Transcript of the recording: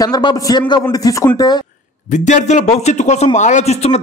చంద్రబాబు సీఎంగా ఉండి తీసుకుంటే విద్యార్థుల భవిష్యత్తు కోసం ఆలోచిస్తున్న.